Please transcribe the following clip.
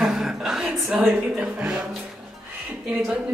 C'est un des critères. Et les toilettes ne